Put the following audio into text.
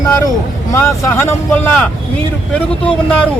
ఉన్నారు. మా సహనం వల్ల మీరు పెరుగుతూ ఉన్నారు.